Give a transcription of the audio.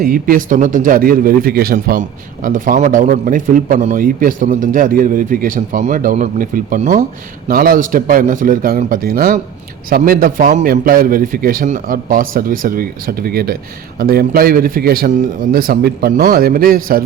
EPS 95 arrear verification form, அந்த ஃபார்மை download பண்ணி ஃபில் பண்ணணும். EPS 95 arrear verification ஃபார்மை டவுன்லோட் பண்ணி ஃபில் பண்ணணும். நாலாவது ஸ்டெப்பாக என்ன சொல்லியிருக்காங்கன்னு பார்த்தீங்கன்னா, submit the form employer verification or past service certificate. அந்த எம்ப்ளாயி வெரிஃபிகேஷன் வந்து சப்மிட் பண்ணணும். அதேமாதிரி.